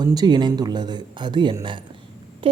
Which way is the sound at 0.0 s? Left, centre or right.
Centre.